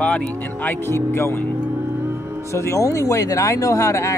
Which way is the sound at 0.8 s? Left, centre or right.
Left.